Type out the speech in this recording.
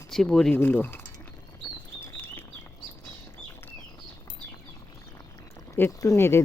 বড়িগুলো। একটু নেড়ে।